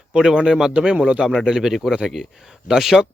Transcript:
পরিবহনের মাধ্যমে মূলত আমরা ডেলিভারি করে থাকি। দর্শক।